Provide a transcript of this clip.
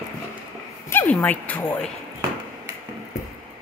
Give me my toy.